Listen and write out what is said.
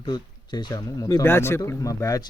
చేశాము. మొత్తం బ్యాచ్ మా బ్యాచ్.